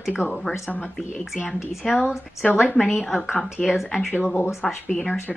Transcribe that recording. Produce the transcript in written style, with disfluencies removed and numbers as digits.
To go over some of the exam details. So like many of CompTIA's entry-level slash beginner